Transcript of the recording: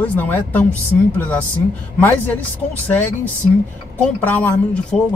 Não é tão simples assim, mas eles conseguem sim comprar uma arma de fogo.